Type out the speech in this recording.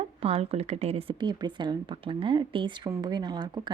பால் கொழுக்கட்டை recipe எப்படி செய்யலாம்னு பார்க்கலாங்க. டேஸ்ட் ரொம்பவே நல்லாயிருக்கும்.